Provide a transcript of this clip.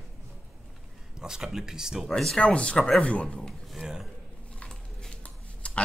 I'll scrap Lippy still. Right, this guy wants to scrap everyone though. Yeah.